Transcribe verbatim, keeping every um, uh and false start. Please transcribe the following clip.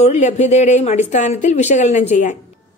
തൊഴിൽ ലഭ്യതയുടെയും അടിസ്ഥാനത്തിൽ വിശകലനം ചെയ്യാൻ.